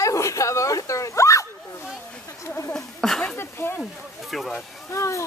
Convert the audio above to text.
I would have thrown it. Where's the pin? I feel bad.